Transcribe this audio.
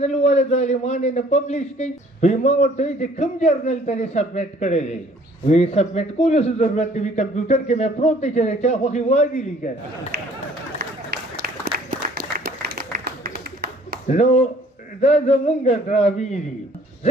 والے ظالمان یې نه پبلش کوي. وی ما ورته وی چې کوم جرنل ته دې سبمټ کړی دی؟ وی سبمټ کولو څه ضرورت دی، وی کمپیوټر کې مې پروت دی چې د چا خوښې وادي لیکه. نو دا زمونږ ډرامې دي. زه.